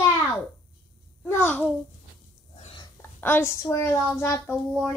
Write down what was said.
Out. No. I swear that was at the warning.